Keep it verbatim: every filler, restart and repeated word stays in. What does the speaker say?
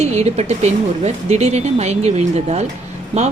ஈடுபட்ட பெண் ஒருவர் திடீரென மயங்கி விழுந்ததால்.